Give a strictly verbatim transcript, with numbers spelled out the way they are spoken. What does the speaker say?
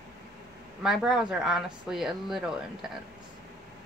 My brows are honestly a little intense.